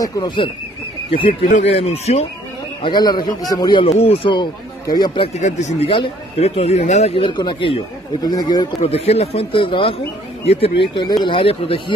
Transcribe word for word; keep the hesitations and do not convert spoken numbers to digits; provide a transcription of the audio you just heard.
Desconocer que fui el primero que denunció acá en la región que se morían los buzos, que habían prácticas antisindicales, pero esto no tiene nada que ver con aquello. Esto tiene que ver con proteger la fuente de trabajo y este proyecto de ley de las áreas protegidas.